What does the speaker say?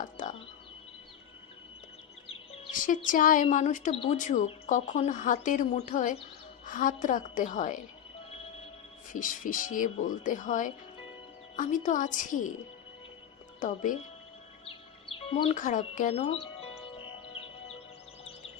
পাতা। সে চায় মানুষটা বুঝুক কখন হাতের মুঠোয় হাত রাখতে হয়, ফিসফিসিয়ে বলতে হয়, আমি তো আছি, তবে মন খারাপ কেন?